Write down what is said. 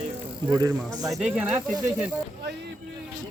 বডির মাছ। ভাই দেখেন, হ্যাঁ, ঠিক দেখেন।